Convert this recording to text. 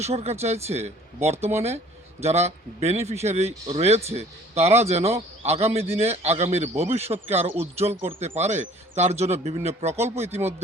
সরকার চাইছে বর্তমানে যারা বেনিফিশিয়ারি রয়েছে তারা যেন আগামী দিনে আগামীর ভবিষ্যৎকে আরও উজ্জ্বল করতে পারে, তার জন্য বিভিন্ন প্রকল্প ইতিমধ্যে।